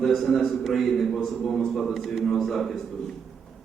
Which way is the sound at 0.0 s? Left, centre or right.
Centre.